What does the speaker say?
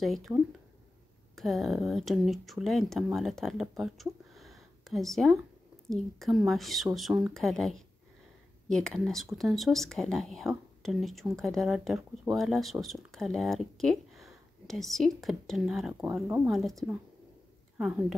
ዘይቱን ከድንቹ ላይ እንትን ማለት አለባችሁ። ከዚያ ግማሽ ሶሱን ከላይ የቀነስኩትን ሶስ ከላይ ይኸው ድንቹን ከደረደርኩት በኋላ ሶሱን ከላይ አርጌ እንደዚህ ክድ እናደርገዋለሁ ማለት ነው። አሁን።